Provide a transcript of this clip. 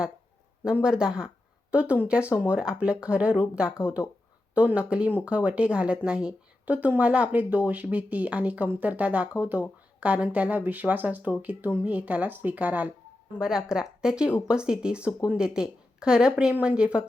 Number 10, तो तुमच्यासमोर आपलं खरं रूप दाखवतो. तो नकली मुखवटे घालत नाही. तो तुम्हाला आपले दोष, भीती आणि कमतरता दाखवतो, कारण त्याला विश्वास असतो की तुम्ही त्याला स्वीकाराल. नंबर 11, त्याची उपस्थिती सुकून देते. खरं प्रेम म्हणजे फक्त.